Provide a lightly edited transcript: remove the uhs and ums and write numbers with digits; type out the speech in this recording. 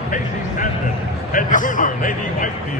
Casey Sanders, head twirler Lady Whitefield.